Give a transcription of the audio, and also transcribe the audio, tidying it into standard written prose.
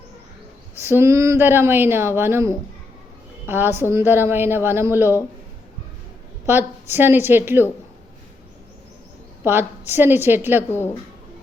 సుందరమైన వనము. ఆ సుందరమైన వనములో పచ్చని చెట్లు, పచ్చని చెట్లకు.